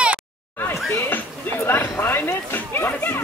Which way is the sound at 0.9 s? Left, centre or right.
Left.